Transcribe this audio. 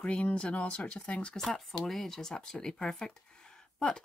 greens and all sorts of things, because that foliage is absolutely perfect. But